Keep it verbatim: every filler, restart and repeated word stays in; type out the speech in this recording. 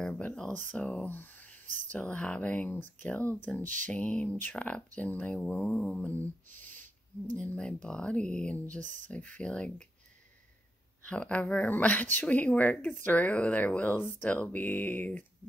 But also still having guilt and shame trapped in my womb and in my body. And just, I feel like however much we work through, there will still be